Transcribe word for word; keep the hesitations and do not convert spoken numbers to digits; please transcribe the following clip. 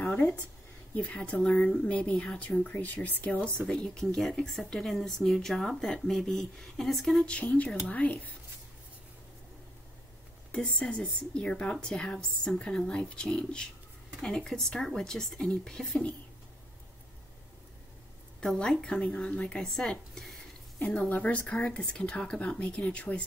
It. You've had to learn maybe how to increase your skills so that you can get accepted in this new job that maybe, and it's gonna change your life. This says it's you're about to have some kind of life change. And it could start with just an epiphany. The light coming on, like I said. And the Lover's card, this can talk about making a choice.